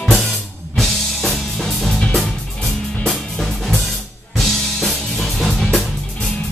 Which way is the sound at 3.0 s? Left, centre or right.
Centre.